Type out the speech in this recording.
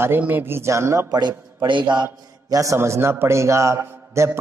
बारे में भी जानना पड़ेगा या समझना पड़ेगा। द.